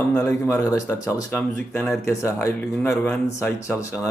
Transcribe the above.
Selamünaleyküm arkadaşlar. Çalışkan Müzik'ten herkese hayırlı günler. Ben Sait Çalışkan.